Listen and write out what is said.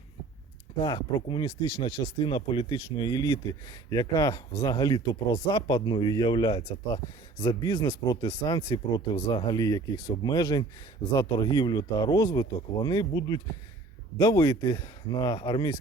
Та прокомуністична частина політичної еліти, яка взагалі-то прозападною являється, та за бізнес, проти санкцій, проти взагалі якихось обмежень, за торгівлю та розвиток, вони будуть давити на армійське.